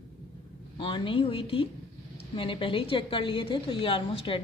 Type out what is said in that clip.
On नहीं हुई थी, मैंने पहले ही चेक कर लिए थे। तो ये ऑलमोस्ट रेडी।